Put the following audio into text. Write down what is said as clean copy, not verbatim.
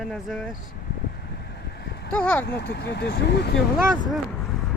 Називеш. То гарно тут люди живуть, і в Глазго.